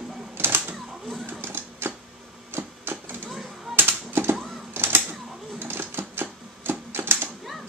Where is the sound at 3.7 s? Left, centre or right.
Right.